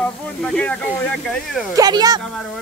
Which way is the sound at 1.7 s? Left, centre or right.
Centre.